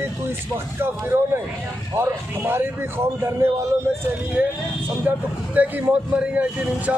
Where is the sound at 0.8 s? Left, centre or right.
Right.